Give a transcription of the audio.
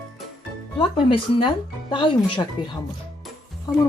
Kulak memesinden daha yumuşak bir hamur. Hamur.